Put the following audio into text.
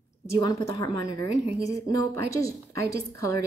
Do you want to put the heart monitor in here? He's like, nope, I just colored